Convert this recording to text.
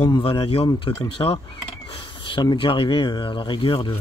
Vanadium, truc comme ça. Ça m'est déjà arrivé à la rigueur de.